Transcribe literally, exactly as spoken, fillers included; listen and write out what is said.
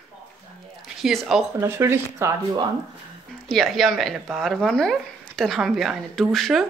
Hier ist auch natürlich Radio an. Ja, hier haben wir eine Badewanne. Dann haben wir eine Dusche.